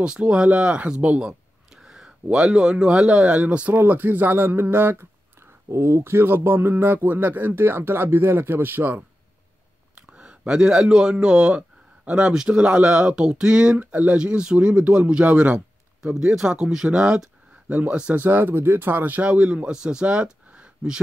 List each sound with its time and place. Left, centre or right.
0.0 s a man's voice: centre
1.2 s a sound: centre
2.2 s a man's voice: centre; by 5.0 s right
5.7 s speech: right
9.9 s a man's voice: centre
16.3 s speech: centre
18.1 s speech: right; by 21.0 s centre